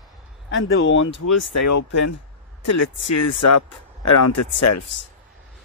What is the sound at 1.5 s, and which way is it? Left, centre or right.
Speech, left.